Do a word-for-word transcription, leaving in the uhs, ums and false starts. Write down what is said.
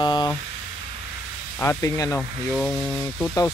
Ating ano, yung two thousand.